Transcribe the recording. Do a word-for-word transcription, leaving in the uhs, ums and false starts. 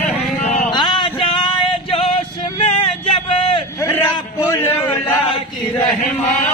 आ जाए जोश में जब रब्बुल उला की रहमान।